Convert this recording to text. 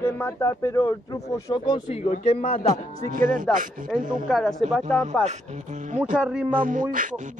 Que matar, pero el triunfo yo consigo. Y que mata, si quieres dar, en tu cara se va a estampar. Mucha rima muy.